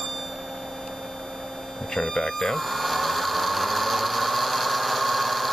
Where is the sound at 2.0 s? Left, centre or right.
Centre.